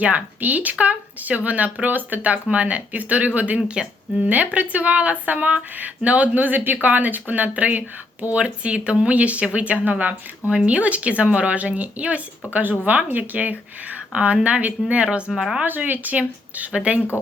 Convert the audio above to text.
Пічка, щоб вона просто так в мене 1,5 годинки не працювала сама на одну запіканочку на три порції, тому я ще витягнула гомілочки заморожені. І ось покажу вам, як я їх навіть не розморажуючи, швиденько.